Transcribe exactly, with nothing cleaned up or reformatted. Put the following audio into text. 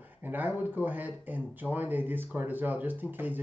And I would go ahead and join the Discord as well, just in case.